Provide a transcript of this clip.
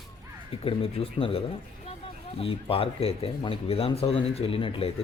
ఇక్కడ మీరు చూస్తున్నారు కదా, ఈ పార్క్ అయితే మనకి విధాన సౌధ నుంచి వెళ్ళినట్లయితే.